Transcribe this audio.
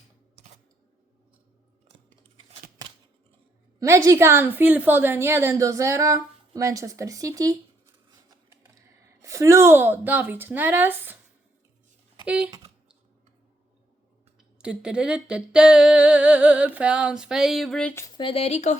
Magican Phil Foden 1-0 Manchester City. Fluo David Neres. I fans favorite Federico.